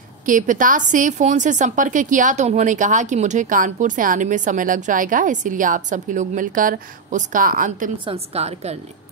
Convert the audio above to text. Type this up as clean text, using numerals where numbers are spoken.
के पिता से फोन से संपर्क किया तो उन्होंने कहा कि मुझे कानपुर से आने में समय लग जाएगा, इसीलिए आप सभी लोग मिलकर उसका अंतिम संस्कार कर लें।